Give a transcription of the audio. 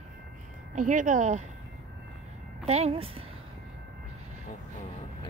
I hear the things.